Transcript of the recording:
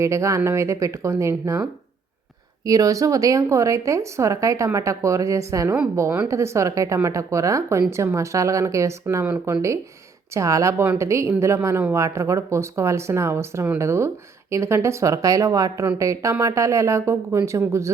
వేడిగా అన్నం అయితే పెట్టుకొని తింటున్నాం. ఈరోజు ఉదయం కూర అయితే సొరకాయ టమాటా కూర చేశాను. బాగుంటుంది సొరకాయ టమాటా కూర. కొంచెం మసాలా కనుక వేసుకున్నాం అనుకోండి చాలా బాగుంటుంది. ఇందులో మనం వాటర్ కూడా పోసుకోవాల్సిన అవసరం ఉండదు, ఎందుకంటే సొరకాయలో వాటర్ ఉంటాయి, టమాటాలు ఎలాగో కొంచెం గుజ్జు.